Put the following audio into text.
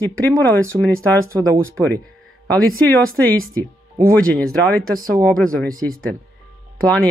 Primorale su ministarstvo da uspori, ali cilj ostaje isti, uvođenje Zdravitasa u obrazovni sistem. Plan je